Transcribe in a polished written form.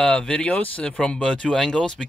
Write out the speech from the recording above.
videos from two angles.